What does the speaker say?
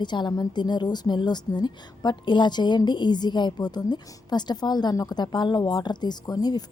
చాలామంది తినరు, స్మెల్ వస్తుందని. బట్ ఇలా చేయండి, ఈజీగా అయిపోతుంది. First of all దాన్ని ఒక తెపాల్లో వాటర్ తీసుకొని.